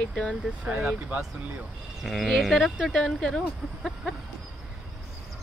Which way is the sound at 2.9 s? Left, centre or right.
Centre.